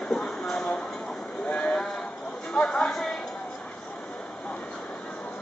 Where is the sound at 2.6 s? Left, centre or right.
Centre.